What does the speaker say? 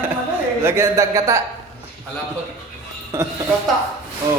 Lagyan ng gata. Alapot. Gata. Oh.